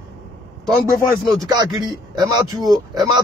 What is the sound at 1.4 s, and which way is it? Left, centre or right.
Speech, centre.